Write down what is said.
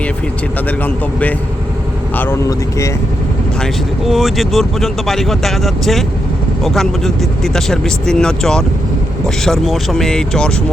নিয়ে ফিরছে তাদের গন্তব্যে। আর অন্যদিকে ধানের শীষ, ওই যে দূর পর্যন্ত বাড়িঘর দেখা যাচ্ছে, ওখান পর্যন্ত তিতাসের বিস্তীর্ণ চর। বর্ষার মৌসুমে এই চর সমূহ।